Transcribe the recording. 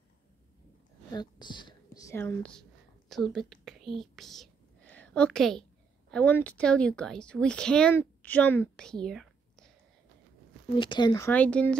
That sounds a little bit creepy. Okay, I want to tell you guys, we can't jump here. We can hide in